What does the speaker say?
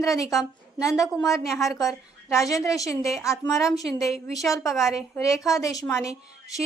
Nikam, Nandkumar Neharkar, Rajendra Shinde, Atmaram Shinde, Vishal Pagare, Rekha Deshmane.